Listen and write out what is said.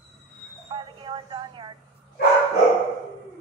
By the Galen Don Yard.